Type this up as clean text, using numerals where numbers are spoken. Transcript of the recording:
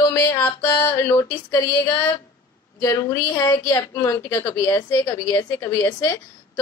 में आपका नोटिस करिएगा, जरूरी है कि आपकी मांग टीका कभी ऐसे कभी ऐसे कभी ऐसे।